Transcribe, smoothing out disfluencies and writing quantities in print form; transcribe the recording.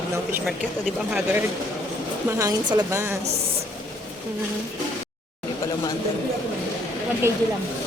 Ng fish market, o, di ba ang haggard? Mahangin sa labas. Hindi pala maandan. 1 kg lang.